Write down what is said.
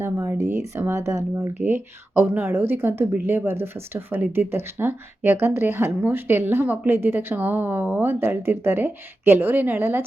ಮಾಡಿ ಸಮಾಧಾನವಾಗಿ ಅವ್ರನ್ನ ಅಳೋದಕ್ಕಂತೂ ಬಿಡಲೇಬಾರ್ದು first of all ಇದ್ದಿದ್ದ ತಕ್ಷಣ. ಯಾಕಂದರೆ ಆಲ್ಮೋಸ್ಟ್ ಎಲ್ಲ ಮಕ್ಕಳು ಇದ್ದಿದ್ದ ತಕ್ಷಣ ಓ ಅಂತ ಅಳ್ತಿರ್ತಾರೆ. ಕೆಲವ್ರೇನು ಅಳಲ್ಲ.